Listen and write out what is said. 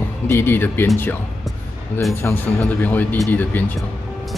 利利的边角，那像这边会利利的边角。